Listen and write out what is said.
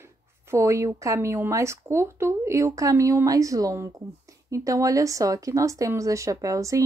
Foi o caminho mais curto e o caminho mais longo. Então, olha só, aqui nós temos a chapeuzinho.